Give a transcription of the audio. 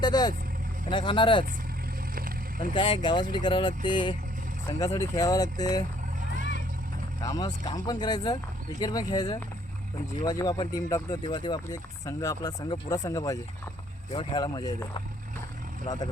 त्यातच नाही खाणारच. पण काय, गावासाठी करावं लागते, संघासाठी खेळावं लागते. काम पण करायचं, क्रिकेट पण खेळायचं, पण जेव्हा जेव्हा आपण टीम टाकतो तेव्हा तेव्हा आपली एक संघ, आपला संघ, पुरा संघ पाहिजे, तेव्हा खेळायला मजा येते. चला आता.